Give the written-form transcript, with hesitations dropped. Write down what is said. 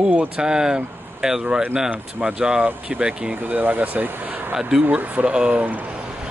Full time as of right now to my job, get back in, because like I say, I do work for the